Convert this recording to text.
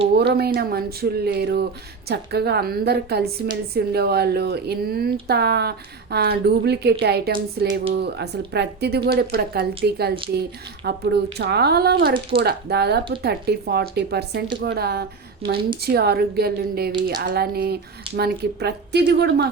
క్రూరమైన మనుషులు లేరు. చక్కగా అందరు కలిసిమెలిసి ఉండేవాళ్ళు. ఎంత డూప్లికేట్ ఐటమ్స్ లేవు. అసలు ప్రతిదీ కూడా ఇప్పుడు కల్తీ కల్తీ. అప్పుడు చాలా వరకు కూడా దాదాపు 30-40% కూడా మంచి ఆరోగ్యాలు ఉండేవి. అలానే మనకి ప్రతిదీ కూడా.